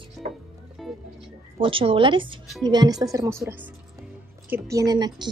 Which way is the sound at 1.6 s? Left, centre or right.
Centre.